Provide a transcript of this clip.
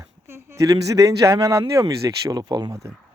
Dilimizi deyince hemen anlıyor muyuz ekşi olup olmadığını?